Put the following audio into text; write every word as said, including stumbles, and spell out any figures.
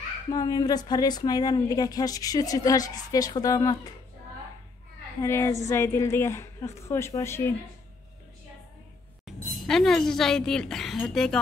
ما هم امروز پریس میدانم دیگه، که هرچی که شد شد، هرچی که پیش خدا آمد. آره عزیزای دل، دیگه وقت خوش باشین. این عزیزای دل دیگه.